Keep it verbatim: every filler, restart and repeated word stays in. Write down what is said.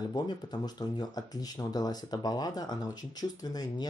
Альбоме, потому что у нее отлично удалась эта баллада, она очень чувственная, нежная.